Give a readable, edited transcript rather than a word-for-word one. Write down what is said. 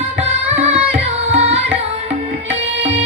বলো অরণ্যে।